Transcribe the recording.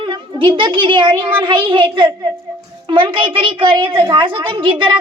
जिद्द किदे आणि मन हाई हेच, मन काहीतरी करेच, असं तम जिद्द.